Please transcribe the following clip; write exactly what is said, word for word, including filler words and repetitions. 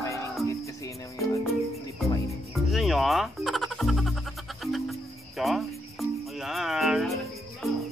Mainggit kasi yung ano, hindi pa mainit. Gusto nyo? Ito? Ayan.